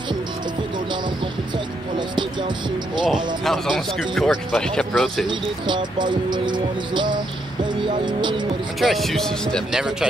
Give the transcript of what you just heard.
Oh, that was almost good cork, but I kept rotating. I'm gonna try a Shusi step. Never tried.